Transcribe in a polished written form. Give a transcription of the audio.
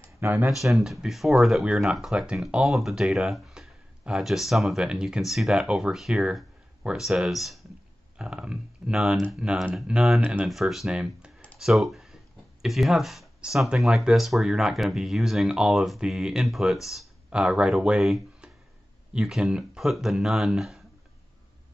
Now I mentioned before that we are not collecting all of the data, just some of it, and you can see that over here where it says none, none, none, and then first name. So if you have something like this where you're not going to be using all of the inputs right away, you can put the none